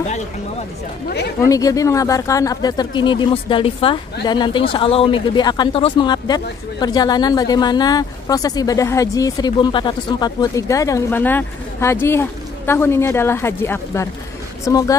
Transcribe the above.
Umi Gilby mengabarkan update terkini di Musdalifah, dan nanti insya Allah Umi Gilby akan terus mengupdate perjalanan bagaimana proses ibadah haji 1443 yang dimana haji tahun ini adalah haji akbar. Semoga